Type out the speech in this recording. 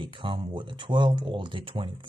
They come with a 12 or the 24.